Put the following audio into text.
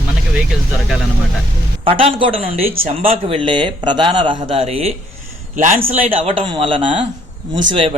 మనకి వెహికల్స్ దొరకాలన్నమాట. పఠాన్కోట నుండి చంబాకు వెళ్లే ప్రధాన రహదారి ల్యాండ్ స్లైడ్ అవ్వటం వలన మూసివేయబడింది.